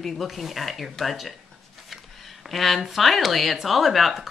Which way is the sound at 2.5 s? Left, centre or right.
Centre.